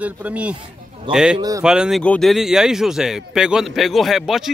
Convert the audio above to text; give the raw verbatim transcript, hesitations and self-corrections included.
Dele pra mim. É, falando em gol dele, e aí, José? Pegou, pegou rebote.